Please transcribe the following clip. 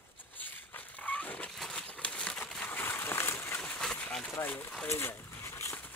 បានត្រីឃើញហើយ។